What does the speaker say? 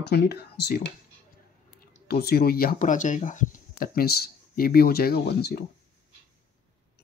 We need 0, तो 0 यहाँ पर आ जाएगा, that means ये भी हो जाएगा 1 0।